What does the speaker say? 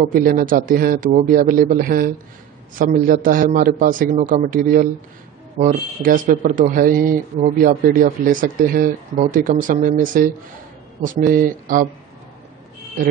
Copy लेना चाहते हैं तो वो भी अवेलेबल हैं। सब मिल जाता है हमारे पास इग्नू का मटेरियल। और गैस पेपर तो है ही, वो भी आप PDF ले सकते हैं बहुत ही कम समय में से। उसमें आप।